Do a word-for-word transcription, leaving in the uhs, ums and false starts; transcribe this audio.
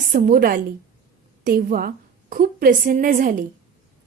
समोर आले तेव्हा खूप प्रसन्न झाले.